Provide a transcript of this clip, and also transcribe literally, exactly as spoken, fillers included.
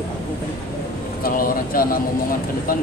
Kalau rencana momongan ke depan.